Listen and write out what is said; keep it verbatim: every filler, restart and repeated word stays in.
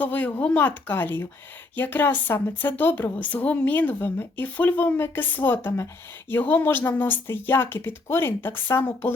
Гумат калію. Якраз саме це добриво з гуміновими і фульвовими кислотами. Його можна вносити як і під корінь, так само.